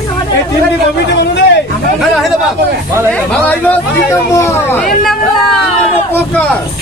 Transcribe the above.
এই টিমটি কমিটি মানুহ দেই। ভাল আহিব, 3 নম্বৰ। 3 নম্বৰ। পকাৰ।